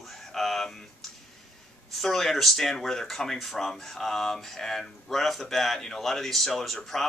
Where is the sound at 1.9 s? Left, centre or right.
Centre.